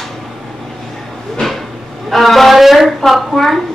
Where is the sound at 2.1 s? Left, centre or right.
Centre.